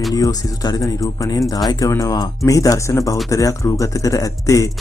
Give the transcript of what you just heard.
නිළියෝ සිසු චරිත නිරූපණයෙන් දායක වනවා. මෙහි දර්ශන බහුතරයක් රූගත කර ඇත්තේ.